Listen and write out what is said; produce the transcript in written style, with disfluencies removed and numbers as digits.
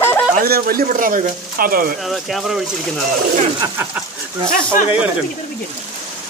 അതിലെ വലിയ പൊട്ടനാണോ ഇത്? അതെ അതെ, ക്യാമറ പിടിച്ചിരിക്കുന്നതാണ്. അവള് കൈ കാണിച്ചു.